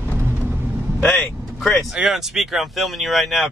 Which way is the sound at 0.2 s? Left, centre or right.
Right.